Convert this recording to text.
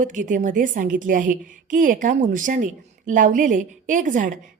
भगवद्गीतेमध्ये सांगितले आहे की एका मनुष्याने लावलेले एक झाड.